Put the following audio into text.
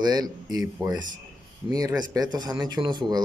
De él y pues mis respetos, han hecho unos jugadores.